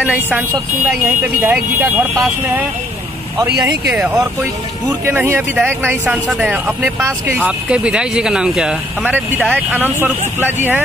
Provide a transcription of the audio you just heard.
नहीं सांसद सुन रहा है, यहीं पे विधायक जी का घर पास में है और यहीं के, और कोई दूर के नहीं है विधायक, नहीं सांसद है, अपने पास के। आपके विधायक जी का नाम क्या है? हमारे विधायक आनंद स्वरूप शुक्ला जी हैं।